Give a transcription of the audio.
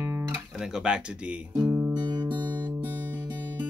And then go back to D.